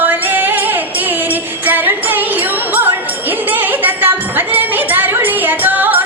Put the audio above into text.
തിരിച്ചരുൾ ചെയ്യുമ്പോൾ ഇന്തേ തത്തം വചനമിതരുളിയതോ.